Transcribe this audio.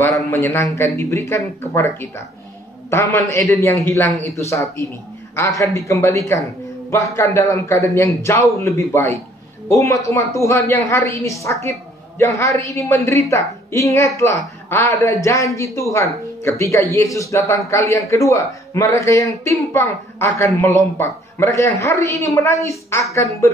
Gambaran menyenangkan diberikan kepada kita. Taman Eden yang hilang itu saat ini akan dikembalikan, bahkan dalam keadaan yang jauh lebih baik. Umat-umat Tuhan yang hari ini sakit, yang hari ini menderita, ingatlah ada janji Tuhan. Ketika Yesus datang kali yang kedua, mereka yang timpang akan melompat. Mereka yang hari ini menangis akan